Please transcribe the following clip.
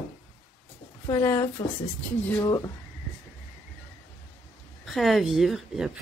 Voilà pour ce studio prêt à vivre. Il n'y a plus